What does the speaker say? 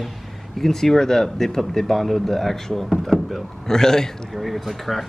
You can see where they bonded the actual duckbill. Really? Like right here, it's like cracked.